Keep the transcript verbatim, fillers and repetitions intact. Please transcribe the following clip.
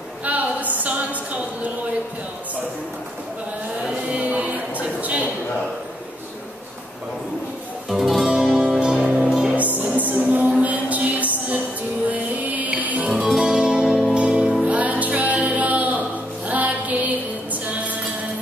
Oh, this song's called Little White Pills by Tiff Jane. Since the moment you slipped away, I tried it all, I gave it time.